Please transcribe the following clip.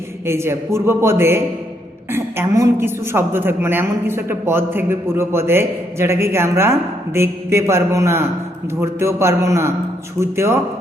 এই যে পূর্বপদে এমন কিছু শব্দ থাকবে, মানে এমন কিছু একটা পদ থাকবে পূর্বপদে যেটাকে আমরা দেখতে পারবো না, ধরতেও পারবো না, ছুঁতেও।